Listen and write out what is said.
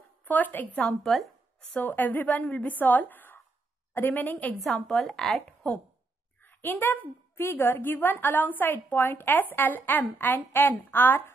First example. So everyone will be solve remaining example at home. In the figure given alongside point S, L, M and N are